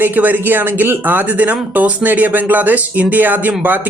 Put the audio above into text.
വരികയാണെങ്കിൽ ആദ്യ ദിനം ടോസ് നേടിയ ബംഗ്ലാദേശ് ഇന്ത്യയെ ആദ്യം ബാറ്റിംഗ്.